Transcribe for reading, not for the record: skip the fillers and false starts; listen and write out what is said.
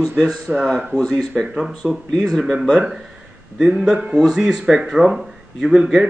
This COSY spectrum. So please remember, in the COSY spectrum you will get